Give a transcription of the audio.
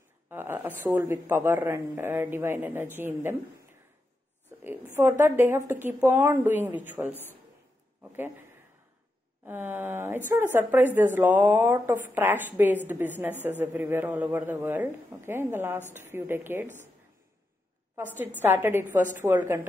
A soul with power and divine energy in them. For that, they have to keep on doing rituals. Okay. It's not a surprise there's a lot of trash-based businesses everywhere all over the world. Okay, in the last few decades. First it started in first world countries.